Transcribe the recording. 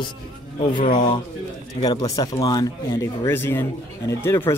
Overall, I got a Blacephalon and a Virizion, and a Ditto.